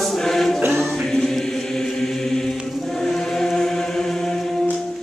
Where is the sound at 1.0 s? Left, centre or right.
Centre.